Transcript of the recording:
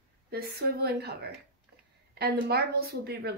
this swiveling cover, and the marbles will be released.